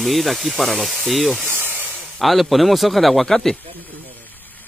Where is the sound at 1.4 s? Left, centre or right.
Right.